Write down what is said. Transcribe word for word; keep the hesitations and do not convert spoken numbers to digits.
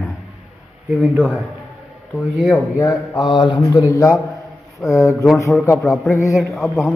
ये विंडो है। तो ये हो गया अल्हम्दुलिल्लाह ग्राउंड फ्लोर का प्रॉपर विजिट। अब हम।